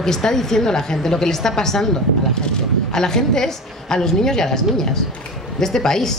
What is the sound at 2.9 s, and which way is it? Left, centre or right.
Speech, centre.